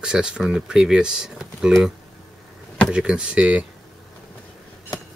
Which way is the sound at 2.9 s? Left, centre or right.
Centre.